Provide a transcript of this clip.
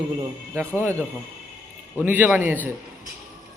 এগুলো দেখো, এই দেখো, ও নিজে বানিয়েছে।